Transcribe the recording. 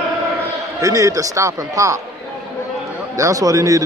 He needed to stop and pop. That's what he needed.